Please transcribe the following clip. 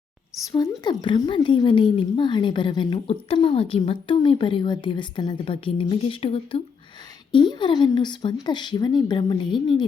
ಸ್ವಂತ ಬ್ರಹ್ಮದೇವನೇ ನಿಮ್ಮ ಹಣೆ ಬರವನ್ನು ಉತ್ತಮವಾಗಿ ಮತ್ತೊಮ್ಮೆ ಬರೆಯುವ ದೇವಸ್ಥಾನದ ಬಗ್ಗೆ ನಿಮಗೆಷ್ಟು ಗೊತ್ತು? ಈ ವರವನ್ನು ಸ್ವಂತ ಶಿವನೇ ಬ್ರಹ್ಮನಿಗೆ ನೀಡಿದ.